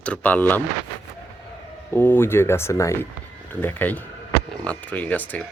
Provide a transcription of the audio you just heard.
পারলাম, ওই যে গাছে নাই, একটু দেখাই, মাত্র এই গাছ থেকে।